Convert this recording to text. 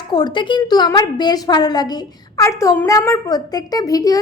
করতে কিন্তু আমার বেশ ভালো লাগে। আর তোমরা আমার প্রত্যেকটা ভিডিও।